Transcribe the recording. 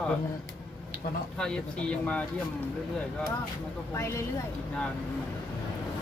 ถ้า FC ยังมาเยี่ยมเรื่อยๆก็มันก็คง ไปเรื่อย อีกนาน